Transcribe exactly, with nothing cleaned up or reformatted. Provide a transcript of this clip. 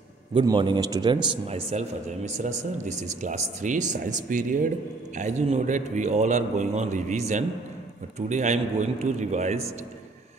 Good morning students, myself Ajay Mishra sir. This is class three science period. As you know that we all are going on revision, but today I am going to revise.